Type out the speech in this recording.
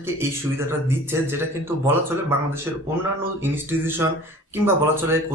এই সুবিধাটা দিচ্ছে, যেটা কিন্তু বলা চলে বাংলাদেশের অন্যান্য ইনস্টিটিউশন কিংবা বলা চলে।